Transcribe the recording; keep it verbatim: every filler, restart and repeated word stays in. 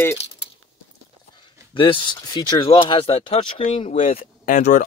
This feature as well has that touchscreen with Android.